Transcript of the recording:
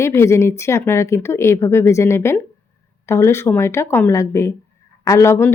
ভেজে নিচ্ছি। আপনারা কিন্তু এইভাবে ভেজে নেবেন, তাহলে সময়টা কম লাগবে। আর লবণ।